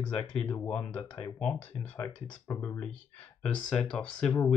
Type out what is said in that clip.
Exactly the one that I want. In fact, it's probably a set of several.